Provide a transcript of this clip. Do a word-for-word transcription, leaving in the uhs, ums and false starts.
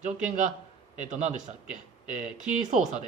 条件が、えっと、何でしたっけ、えー、キー操作で。